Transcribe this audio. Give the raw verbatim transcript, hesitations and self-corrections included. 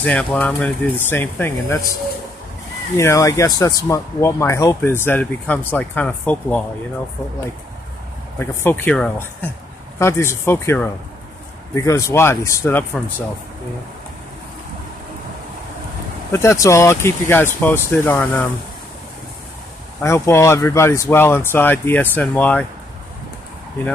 Example, and I'm gonna do the same thing. And that's, you know, I guess that's my, what my hope is, that it becomes like kind of folklore, you know, folk, like, like a folk hero. Conti's a folk hero. Because what? He stood up for himself. You know? But that's all. I'll keep you guys posted on, um, I hope all everybody's well inside D S N Y. You know?